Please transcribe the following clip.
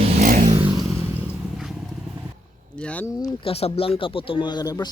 Yan, Casablanca po to mga drivers.